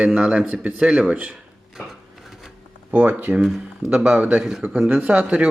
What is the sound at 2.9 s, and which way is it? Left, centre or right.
Speech, right.